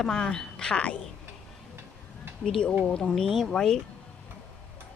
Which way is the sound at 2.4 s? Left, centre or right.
Centre.